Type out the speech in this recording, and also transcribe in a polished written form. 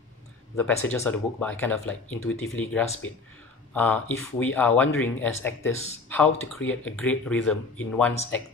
the passages of the book, but I kind of like intuitively grasp it. If we are wondering as actors how to create a great rhythm in one's act.